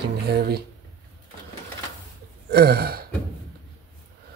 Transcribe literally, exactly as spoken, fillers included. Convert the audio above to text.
Heavy. Ugh.